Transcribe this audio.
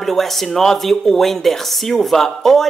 WS9 Wender Silva.